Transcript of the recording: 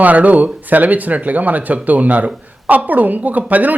భగవానుడు సెలవిచ్చినట్లుగా మనం చెప్తూ ఉన్నారు. అప్పుడు ఇంకొక 10